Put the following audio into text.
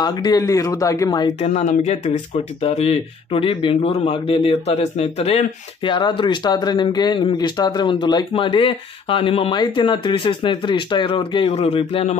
ಮಾಗಡಿಯಲ್ಲಿ ಇರುವುದಾಗಿ ಮಾಹಿತಿಯನ್ನು ನಮಗೆ ತಿಳಿಸಿಕೊಟ್ಟಿದ್ದಾರೆ. ನೋಡಿ, ಬೆಂಗಳೂರು ಮಾಗಡಿಯಲ್ಲಿ ಇರ್ತಾರೆ ಸ್ನೇಹಿತರೆ. ಯಾರಾದರೂ ಇಷ್ಟ ಆದರೆ ನಿಮ್ಗೆ ಇಷ್ಟ ಆದರೆ ಒಂದು ಲೈಕ್ ಮಾಡಿ, ನಿಮ್ಮ ಮಾಹಿತಿಯನ್ನು ತಿಳಿಸಿ ಸ್ನೇಹಿತರೆ. ಇಷ್ಟ ಇರೋರಿಗೆ ಇವರು ರಿಪ್ಲೈನ.